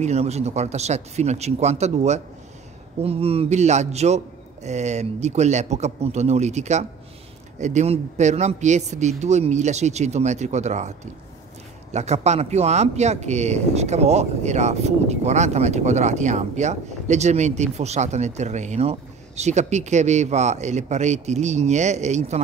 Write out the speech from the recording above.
1947 fino al 52 un villaggio di quell'epoca appunto neolitica per un'ampiezza di 2600 metri quadrati. La capanna più ampia che scavò fu di 40 metri quadrati ampia, leggermente infossata nel terreno. Si capì che aveva le pareti lignee e intonate.